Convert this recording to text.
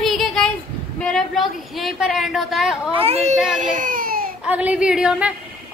ठीक है गाइस, मेरा ब्लॉग यहीं पर एंड होता है और मिलते हैं अगले वीडियो में।